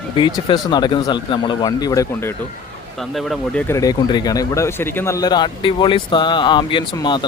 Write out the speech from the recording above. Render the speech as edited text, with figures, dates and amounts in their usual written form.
Beach fest നടക്കുന്ന സ്ഥലത്ത് നമ്മൾ വണ്ടി ഇവിടെ കൊണ്ടുപോയിട്ടു. തന്ത ഇവിടെ മുടിയൊക്കെ റെഡി ആയിക്കൊണ്ടിരിക്കുകയാണ്. ഇവിടെ ശരിക്കും നല്ലൊരു അടിപൊളി ആംബിയൻസും മാത്രം.